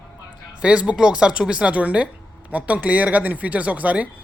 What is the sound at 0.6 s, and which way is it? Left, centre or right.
Speech, centre.